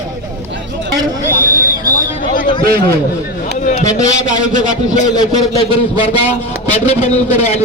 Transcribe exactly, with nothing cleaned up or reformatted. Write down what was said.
दोन वेळेस. धन्यवाद आयोजक. अतिशय लवकरात लवकर ही स्पर्धा क्वार्टर फायनल कडे आली.